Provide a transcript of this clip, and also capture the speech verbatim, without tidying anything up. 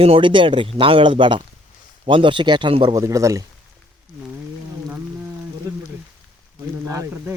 ನೀವು ನೋಡಿದ್ದೇ ಹೇಳ್ರಿ, ನಾವು ಹೇಳೋದು ಬೇಡ. ಒಂದು ವರ್ಷಕ್ಕೆ ಎಷ್ಟು ಹಣ್ಣು ಬರ್ಬೋದು ಗಿಡದಲ್ಲಿ? ನನ್ನ ಒಂದು ನಾಲ್ಕರದ.